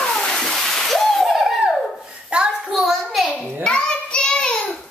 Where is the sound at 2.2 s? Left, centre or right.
Centre.